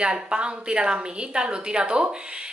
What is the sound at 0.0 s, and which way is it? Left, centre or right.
A woman's voice, right.